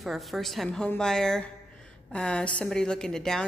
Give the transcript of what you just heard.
For a first-time home buyer, somebody looking to down.